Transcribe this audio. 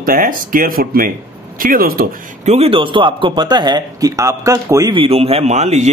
होता है square foot में। ठीक है दोस्तों, क्योंकि दोस्तों आपको पता है कि आपका कोई भी रूम है, मान लीजिए।